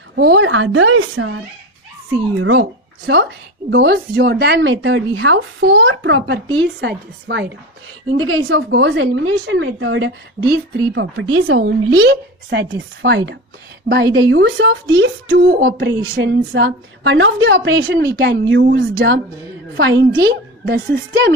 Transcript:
All others are 0. So Gauss-Jordan method, we have four properties satisfied. In the case of Gauss elimination method, these three properties only satisfied. By the use of these two operations, one of the operation we can use finding the system.